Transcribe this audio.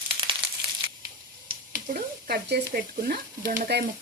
ఇప్పుడు కట్ చేసి పెట్టుకున్న దొండకాయ ముక్కలు.